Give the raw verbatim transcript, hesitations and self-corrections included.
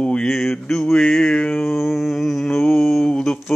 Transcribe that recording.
You doing? Oh, the.